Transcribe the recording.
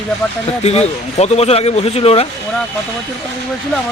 এই ব্যাপারটা নিয়ে। কত বছর আগে বসেছিল ওরা? ওরা কত বছর আগে বলছিল?